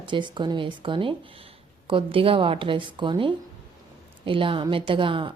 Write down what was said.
చేసుకొని వేసుకొని కొద్దిగా వాటర్ వేసుకొని ఇలా మెత్తగా.